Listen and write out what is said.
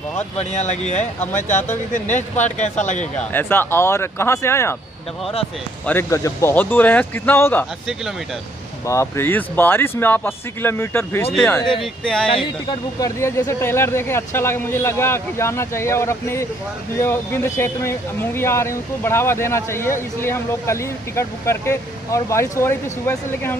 बहुत बढ़िया लगी है। अब मैं चाहता हूँ कि इसे नेक्स्ट पार्ट कैसा लगेगा। ऐसा। और कहाँ से आए आप? डभौरा से। अरे गजब, बहुत दूर है। कितना होगा? 80 किलोमीटर। बाप रे, इस बारिश में आप 80 किलोमीटर भीगते आए। भीगते आए। कल ही टिकट बुक कर दिया। जैसे ट्रेलर देखे अच्छा लगा, मुझे लगा कि जाना चाहिए और अपने जो विंध्य क्षेत्र में मूवी आ रही है उनको बढ़ावा देना चाहिए, इसलिए हम लोग कल ही टिकट बुक करके, और बारिश हो रही थी सुबह से, लेकिन हम।